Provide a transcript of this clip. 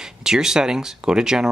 Into your settings, go to general.